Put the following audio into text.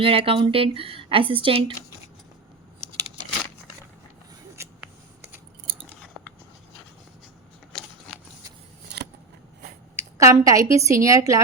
Accountant, assistant cum typist, senior clerk.